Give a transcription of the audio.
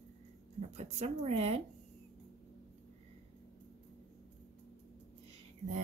I'm gonna put some red. And then